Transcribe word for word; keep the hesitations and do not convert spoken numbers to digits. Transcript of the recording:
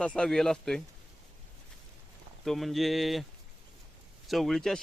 असा वेल असतोय तो म्हणजे चवळीच्या.